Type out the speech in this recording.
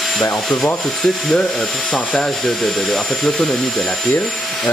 Ben, on peut voir tout de suite le pourcentage en fait, l'autonomie de la pile.